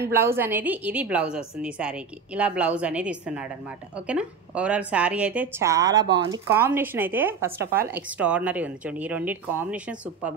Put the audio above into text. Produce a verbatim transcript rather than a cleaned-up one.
Blouse అనేది ఇది blouse వస్తుంది ఈ శారీకి. ఇలా బ్లౌజ్ అనేది ఇస్తున్నాడు అనమాట. ఓకేనా? ఓవరాల్ శారీ అయితే చాలా బాగుంది. కాంబినేషన్ అయితే first of all extraordinary ఉంది చూడండి. ఈ రెండింటి కాంబినేషన్ సూపర్.